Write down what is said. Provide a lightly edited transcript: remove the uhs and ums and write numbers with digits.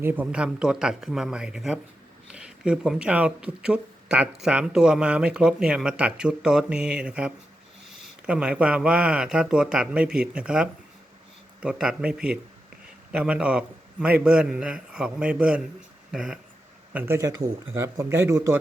นี่ผมทำตัวตัดขึ้นมาใหม่นะครับ คือผมจะเอาชุดตัด 3 ตัวมาไม่ครบเนี่ยมาตัดชุดโต๊ดนี้นะครับ ก็หมายความว่าถ้าตัวตัดไม่ผิดนะครับ ตัวตัดไม่ผิด แล้วมันออกไม่เบิ้ลนะออกไม่เบิ้ลนะฮะ มันก็จะถูกนะครับ ผมจะให้ดูตัว